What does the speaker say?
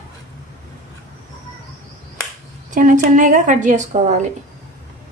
చిన్న చిన్నగా కట్ చేసుకోవాలి.